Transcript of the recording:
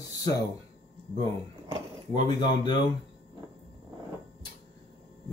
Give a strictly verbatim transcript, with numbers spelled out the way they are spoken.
So, boom. What we gonna do?